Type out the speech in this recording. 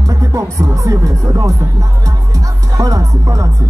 Make it bounce over, see me, so don't stop it. Balance it, balance it.